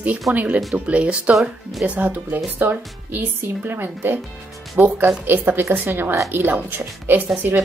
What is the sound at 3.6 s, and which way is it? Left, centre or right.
A woman's voice, right.